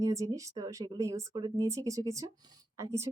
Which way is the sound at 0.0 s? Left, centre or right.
Centre.